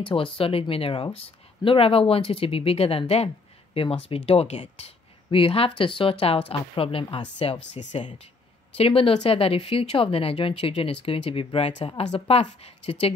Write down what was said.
Towards solid minerals. No rival wants you to be bigger than them. We must be dogged. We have to sort out our problem ourselves, he said. Tinubu noted that the future of the Nigerian children is going to be brighter as the path to take